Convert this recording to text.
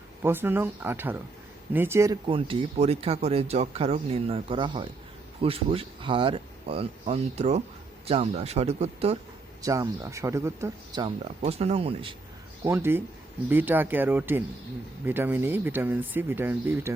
প্রশ্ন নং 18, নিচের কোনটি পরীক্ষা করে যক্ষ্মা রোগ নির্ণয় করা হয়? ফুসফুস, হাড়, অন্ত্র, চামড়া। সঠিক উত্তর চামড়া। সঠিক উত্তর চামড়া। প্রশ্ন নং 19, কোনটি beta carotene? Vitamin E, vitamin C, vitamin B, vitamin.